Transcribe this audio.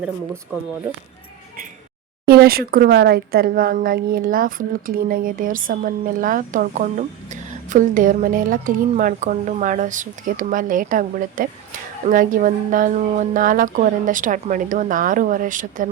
ಮುಗಿಸ್ಕೊಬೋದು. ಇನ್ನು ಶುಕ್ರವಾರ ಇತ್ತಲ್ವ, ಹಂಗಾಗಿ ಎಲ್ಲ ಫುಲ್ ಕ್ಲೀನಾಗಿ ದೇವ್ರ ಸಾಮಾನೆಲ್ಲ ತೊಳ್ಕೊಂಡು ಫುಲ್ ದೇವ್ರ ಮನೆಯೆಲ್ಲ ಕ್ಲೀನ್ ಮಾಡಿಕೊಂಡು ಮಾಡೋಷ್ಟೊತ್ತಿಗೆ ತುಂಬ ಲೇಟ್ ಆಗಿಬಿಡುತ್ತೆ. ಹಂಗಾಗಿ ನಾನು ಒಂದು 4:30ರಿಂದ ಸ್ಟಾರ್ಟ್ ಮಾಡಿದ್ದು, ಒಂದು 6:30 ಅಷ್ಟೊತ್ತಲ್ಲಿ.